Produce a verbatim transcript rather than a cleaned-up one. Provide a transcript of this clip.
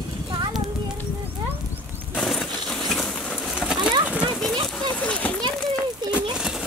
கால் வந்து எறும்பு. ஹலோ, நான் தினேஷ் பேசுகிறேன். எங்கேருந்து பேசுறீங்க?